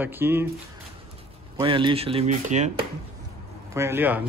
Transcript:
Aqui, põe a lixa ali 1500. Põe ali, ó,